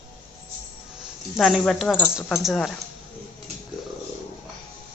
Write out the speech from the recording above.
దానికి పెట్టవాకు అసలు పంచదార.